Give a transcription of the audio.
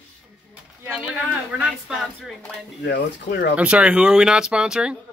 Yeah, we're not sponsoring Wendy's. Yeah, let's clear out. I'm sorry, who are we not sponsoring?